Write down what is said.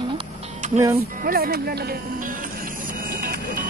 Ano yun? Wala, naglalagay ko.